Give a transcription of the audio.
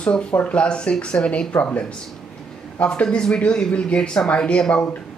Also for class 6, 7, 8 problems. After this video you will get some idea about